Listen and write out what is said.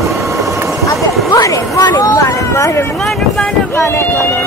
I got money, money, money, money, money, money, money, money.